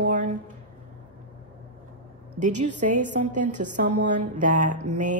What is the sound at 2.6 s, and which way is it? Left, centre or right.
A woman's voice, right.